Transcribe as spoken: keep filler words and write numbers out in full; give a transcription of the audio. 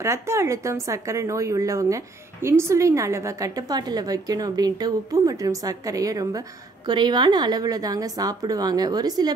ரத்த அழுத்தம், சர்க்கரை நோய் உள்ளவங்க இன்சுலின் அளவை கட்டுப்பாட்டில் வைக்கணும் அப்படின்ட்டு உப்பு மற்றும் சர்க்கரையை ரொம்ப குறைவான அளவில் தாங்க சாப்பிடுவாங்க. ஒரு சில